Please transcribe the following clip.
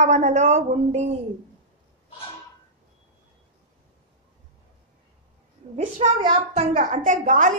భావనలో ఉండి విశ్వవ్యాప్తంగా అంటే గాలి.